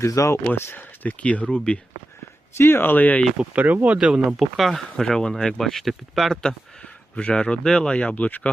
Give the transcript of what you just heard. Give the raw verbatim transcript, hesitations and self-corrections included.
Різав ось такі грубі ці, але я її попереводив на бока, вже вона, як бачите, підперта, вже родила, яблучка.